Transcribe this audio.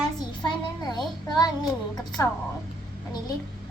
สีฟันอันไหน ระหว่าง1กับ2อันนี้เลข